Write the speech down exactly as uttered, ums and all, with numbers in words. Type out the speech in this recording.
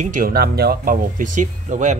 chín triệu năm nha, bao gồm phí ship. Đối với em.